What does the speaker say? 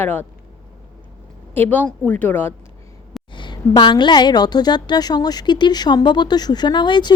রথ এবং উল্টো রথ। বাংলায় রথযাত্রা সংস্কৃতির সম্ভবত সূচনা হয়েছিল।